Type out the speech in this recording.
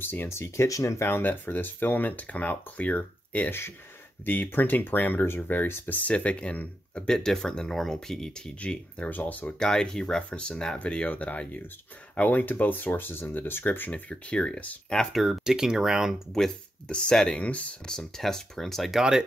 CNC Kitchen and found that for this filament to come out clear-ish, the printing parameters are very specific and a bit different than normal PETG. There was also a guide he referenced in that video that I used. I will link to both sources in the description if you're curious. After dicking around with the settings and some test prints, I got it.